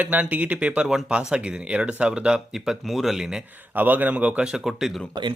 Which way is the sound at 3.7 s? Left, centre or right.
Right.